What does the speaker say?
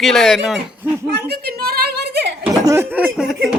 கீழே என்ன? பங்குக்கு இன்னொரு ஆள் வருது.